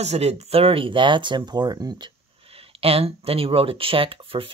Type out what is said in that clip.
Deposited 30, that's important. And then he wrote a check for